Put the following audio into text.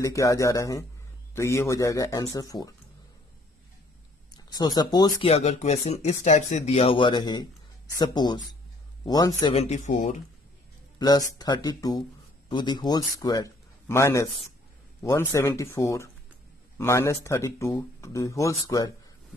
लेके आ जा रहे हैं, तो ये हो जाएगा answer 4। So suppose कि अगर क्वेश्चन इस टाइप से दिया हुआ रहे, suppose 174 plus 32 to the whole square minus 174 minus 32 to the whole square।